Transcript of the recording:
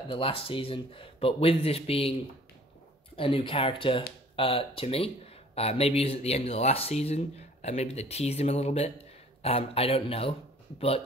The last season, but with this being a new character to me, maybe it was at the end of the last season, maybe they teased him a little bit, I don't know, but.